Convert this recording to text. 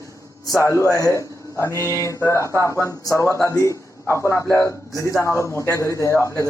चालू आहे. आणि तर आता आपण सर्वात आधी आपण आपल्या घरी जाणार आहोत, मोठ्या घरी, आपल्या.